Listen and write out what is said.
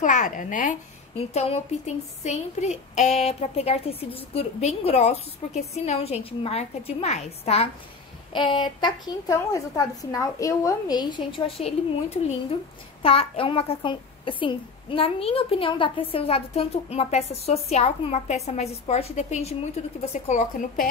clara, né? Então, optem sempre pra pegar tecidos bem grossos, porque senão, gente, marca demais, tá? Tá aqui, então, o resultado final. Eu amei, gente, eu achei ele muito lindo, tá? É um macacão, assim, na minha opinião, dá pra ser usado tanto uma peça social como uma peça mais esporte, depende muito do que você coloca no pé.